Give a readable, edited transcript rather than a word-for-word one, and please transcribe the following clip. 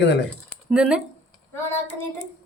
എന്തെന്ന്? ഓണാക്കുന്നിത്.